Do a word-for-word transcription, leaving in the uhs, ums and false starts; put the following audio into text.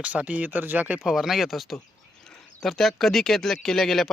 साठी इतर ज्या काही फवारण्या घेत असतो, तर त्या कधी केल्या केल्या गेल्या.